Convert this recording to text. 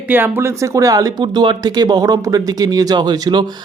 একটি অ্যাম্বুলেন্সে করে আলিপুরদুয়ার থেকে বহরমপুরের দিকে নিয়ে যাওয়া হয়েছিল।